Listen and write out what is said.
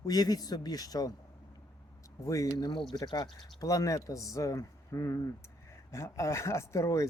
Уявіть собі, що ви немов би така планета з астероїд.